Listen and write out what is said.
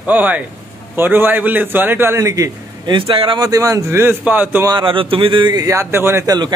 অ ভাই, সৰু ভাই বুলি ছোৱালী তোৱালী নেকি? ইনষ্টাগ্ৰামত ইমান ৰিলচ পাওঁ তোমাৰ, আৰু তুমি যদি ইয়াত দেখোন এতিয়া লুকাই।